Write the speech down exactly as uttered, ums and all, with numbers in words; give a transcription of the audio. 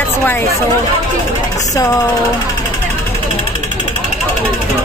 That's why. So, so.